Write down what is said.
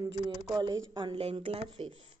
Junior college online classes.